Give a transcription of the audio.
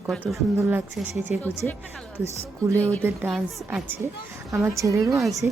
কত সুন্দর লাগছে সেজে গুজে। তো স্কুলে ওদের ডান্স আছে, আমার ছেলেরও আছে।